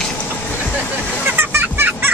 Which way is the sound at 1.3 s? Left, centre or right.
Right.